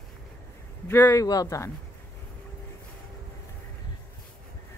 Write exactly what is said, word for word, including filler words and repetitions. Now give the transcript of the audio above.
Very well done.